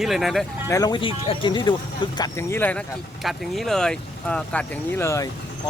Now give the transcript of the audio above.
เลยนะไหนลองวิธีกินที่ดูคือกัดอย่างนี้เลยนะกัดอย่างนี้เลยกัดอย่างนี้เลย